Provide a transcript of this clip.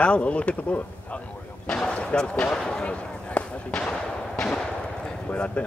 I don't know. Look at the book. It's got a squad. But I think.